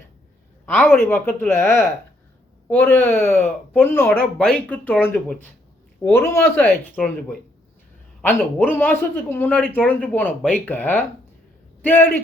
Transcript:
ஆவடி பக்கத்தில் ஒரு பொண்ணோட பைக்கு தொலைஞ்சு போச்சு. ஒரு மாதம் ஆயிடுச்சு தொலைஞ்சு போய். அந்த ஒரு மாதத்துக்கு முன்னாடி தொலைஞ்சு போன பைக்கை தேடி.